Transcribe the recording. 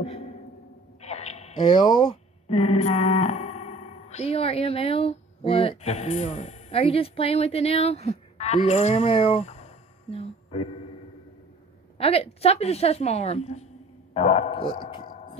L. BRML? What? B R. Are you just playing with it now? BRML. No. I got something just touched my arm.